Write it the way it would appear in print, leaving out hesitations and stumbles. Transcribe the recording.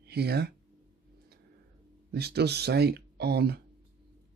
Here. This does say on.